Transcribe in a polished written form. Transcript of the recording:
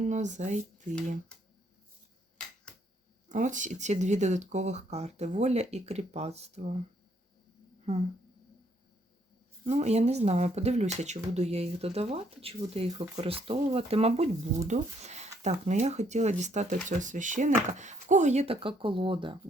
Зайти. Ось ці дві додаткових карти: воля і кріпацтво. Ну, я не знаю, подивлюся, чи буду я їх додавати, чи буду я їх використовувати. Мабуть, буду. Так, ну я хотіла дістати цього священника. В кого є така колода?